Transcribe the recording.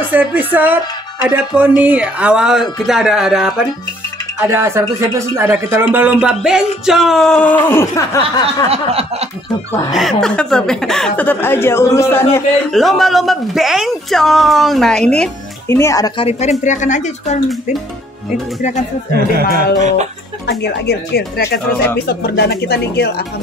Episode ada poni awal kita ada apa nih? Ada 100 episode, ada kita lomba-lomba bencong. Tetap aja urusannya lomba-lomba bencong. Nah, ini ada Karim teriakan aja sekarang, Rim. Teriakan terus, oh, dia malu. Agil, Gil, teriakan terus episode perdana kita nih, Gil.